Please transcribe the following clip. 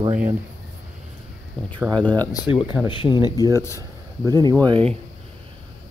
Brand. I'll try that and see what kind of sheen it gets. But anyway,